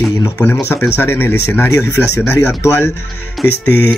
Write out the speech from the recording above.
Si nos ponemos a pensar en el escenario inflacionario actual,